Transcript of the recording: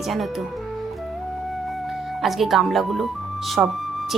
জানো তো। আজকে গামলাগুলো সব।